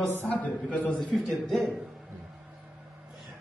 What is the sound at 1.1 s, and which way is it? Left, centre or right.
Speech, centre.